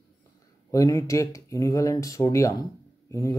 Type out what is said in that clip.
When we take univalent sodium,